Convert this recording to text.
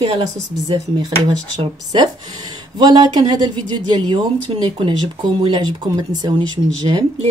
فيها la sauce بزاف، ما يخليوهاش تشرب بزاف. Voilà، كان هذا الفيديو ديال اليوم، نتمنى يكون عجبكم، ولا عجبكم ما تنساونيش من j'aime.